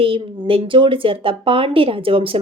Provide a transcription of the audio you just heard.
നെഞ്ചോട് ചേർത്ത പാണ്ഡ്യ രാജവംശം.